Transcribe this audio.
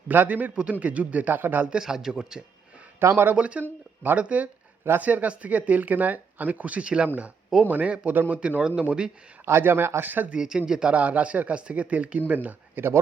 Vladimir পুতিনকে যুদ্ধে টাকা ঢালতে সাহায্য করছে। ট্রাম্প আরও বলেছেন, ভারতের রাশিয়ার কাছ থেকে তেল কেনায় আমি খুশি ছিলাম না। ও মানে প্রধানমন্ত্রী নরেন্দ্র মোদী আজ আমায় আশ্বাস দিয়েছেন যে তারা আর রাশিয়ার কাছ থেকে তেল কিনবেন না। এটা বড়।